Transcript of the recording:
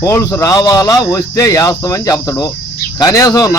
Poles రావాలా, వస్తే వేస్తామని చెప్తాడు. కనీసం.